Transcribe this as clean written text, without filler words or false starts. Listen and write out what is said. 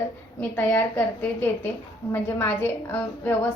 मी तयार करते, देते. म्हणजे माझे व्यवस्थित.